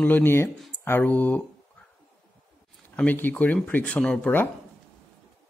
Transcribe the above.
নিয়ে। আৰু আমি কি কৰিম? ফ্ৰিকশ্যনৰ পৰা।